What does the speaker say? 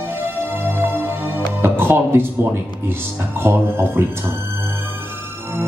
The call this morning is a call of return.